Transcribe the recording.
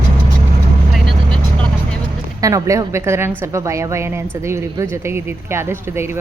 ನಾನು ಒಬ್ಬಳೇ ಹೋಗಬೇಕಾದ್ರೆ ನಂಗೆ ಸ್ವಲ್ಪ ಭಯ ಭಯನೇ ಅನ್ಸೋದು. ಇವರಿಬ್ಬರು ಜೊತೆಗಿದ್ದಿದ್ದಕ್ಕೆ ಆದಷ್ಟು ಧೈರ್ಯ.